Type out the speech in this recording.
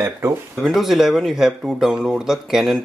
Laptop. Windows 11, you have to download the Canon.